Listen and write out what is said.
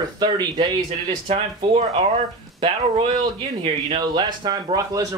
30 days, and it is time for our Battle Royal again here. You know, last time Brock Lesnar